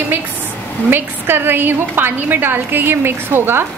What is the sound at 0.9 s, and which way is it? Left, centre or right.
A woman's voice, right.